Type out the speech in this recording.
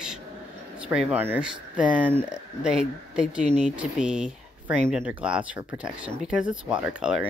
Spray varnish, then they do need to be framed under glass for protection because it's watercolor.